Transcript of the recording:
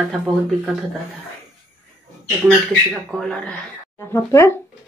था, बहुत दिक्कत होता था। एक मिनट, किसी का कॉल आ रहा है। यहाँ पे।